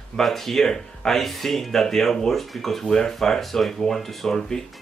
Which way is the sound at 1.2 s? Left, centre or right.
Centre.